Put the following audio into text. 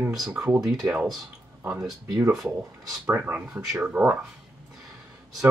Into some cool details on this beautiful sprint run from Shirogorov. So